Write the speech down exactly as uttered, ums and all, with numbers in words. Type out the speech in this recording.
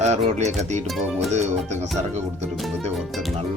ரோட்லேயே கத்திக்கிட்டு போகும்போது ஒருத்தங்க சரக்கு கொடுத்துட்டு இருக்கும்போது ஒருத்தர் நல்லா.